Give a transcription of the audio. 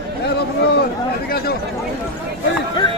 এদিকে আসো।